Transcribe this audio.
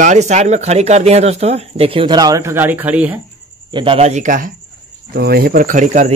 गाड़ी साइड में खड़ी कर दी है दोस्तों। देखिए उधर और एक गाड़ी खड़ी है, ये दादाजी का है, तो यहीं पर खड़ी कर दी।